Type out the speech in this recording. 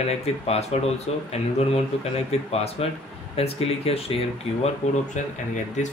Connect with password also, and you don't want to connect with password, then click here share QR code option and get this.